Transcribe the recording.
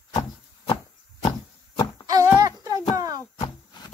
É, trem bom.